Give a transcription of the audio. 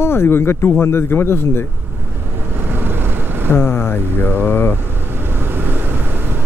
ఇగో ఇంకా 200 కిలోమీటర్స్ ఉంది. అయ్యో.